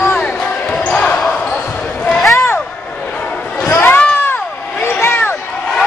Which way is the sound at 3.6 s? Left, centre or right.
Left.